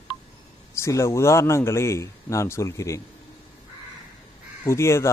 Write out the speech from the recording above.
சில உதாரணங்களை நான் சொல்கிறேன். புதியதாக.